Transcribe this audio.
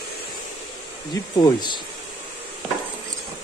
Depois.